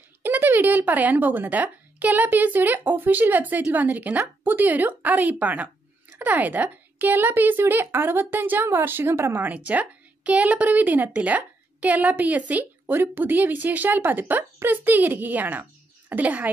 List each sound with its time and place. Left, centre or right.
0.2 s a woman's voice: right